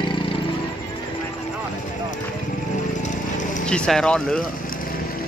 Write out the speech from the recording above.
ជិះខ្សែរតលើ។